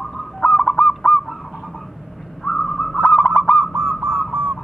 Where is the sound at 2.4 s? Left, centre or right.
Centre.